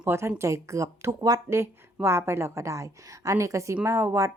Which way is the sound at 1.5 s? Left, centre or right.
Right.